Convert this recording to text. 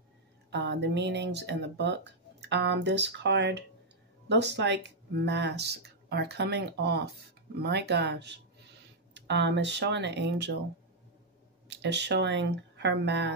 The meanings in the book. This card looks like mask are coming off. My gosh. It's showing an angel. It's showing her mask.